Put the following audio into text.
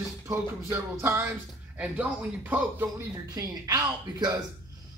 Just poke them several times, and don't, when you poke, don't leave your cane out, because